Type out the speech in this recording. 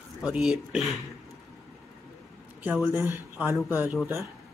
और ये क्या बोलते हैं, आलू का जो होता है।